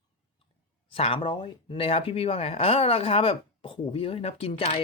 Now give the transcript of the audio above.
300นะครับพี่ๆว่าไงเออราคาแบบโอ้โหพี่เอ้ยนับกินใจ